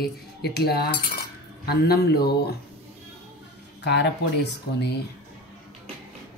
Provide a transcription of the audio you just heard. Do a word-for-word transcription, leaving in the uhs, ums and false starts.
ఇట్లా అన్నంలో కారపొడి వేసుకొని.